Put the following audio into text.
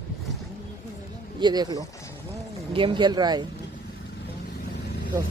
ये देख लो, गेम खेल रहा है।